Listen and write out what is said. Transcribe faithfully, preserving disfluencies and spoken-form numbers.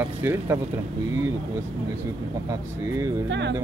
Seu, ele estava tranquilo com esse, nesse último contato seu, ele não deu.